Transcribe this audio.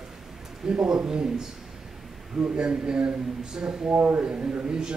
People of means who in Singapore, in Indonesia,